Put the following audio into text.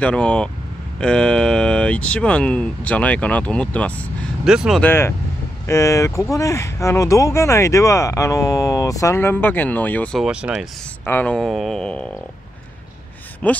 でも、一番じゃないかなと思ってます。ですので、ここね、動画内では、3連馬券の予想はしないです。もし